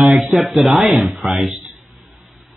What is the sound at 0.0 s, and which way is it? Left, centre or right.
Speech, centre.